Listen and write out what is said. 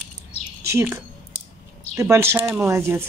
Чик, ты большая молодец.